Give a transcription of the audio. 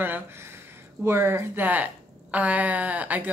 Don't know, were that I go.